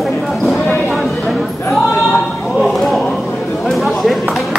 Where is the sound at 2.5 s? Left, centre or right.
Centre.